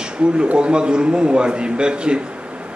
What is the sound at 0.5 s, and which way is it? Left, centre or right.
A man's voice, right.